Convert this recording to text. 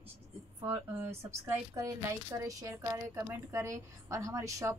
Subscribe करें, like करें, share करें, कमेंट करें और हमारी शॉप।